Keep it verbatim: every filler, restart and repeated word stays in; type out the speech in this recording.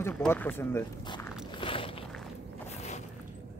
मुझे बहुत पसंद है।